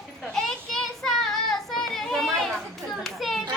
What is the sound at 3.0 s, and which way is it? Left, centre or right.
Children playing, centre.